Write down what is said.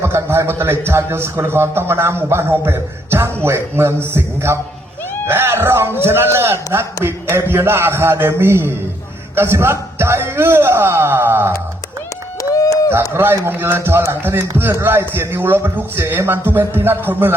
ประกันภัยมอเตอร์เล็กชาญยศสกลนครต้องมาน้ำหมู่บ้านโฮมเพจช่างเวกเมืองสิงห์ครับ และรองชนะเลิศนักบิดเอพิโอนาอะคาเดมี่กสิพัฒน์ใจเอื้อ จากไร่วงเจริญชรหลังธนินพืชไร่เสียนิวรถบรรทุกเสียเอมันทุกเม็ดพินัทคนเมือง